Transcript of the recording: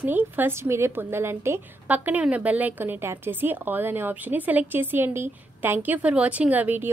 First మీరే పొందాలంటే పక్కనే ఉన్న బెల్ ఐకాన్ని ట్యాప్ చేసి ఆల్ అనే ఆప్షన్ని సెలెక్ట్ చేసేయండి. Thank you for watching ఆ వీడియో.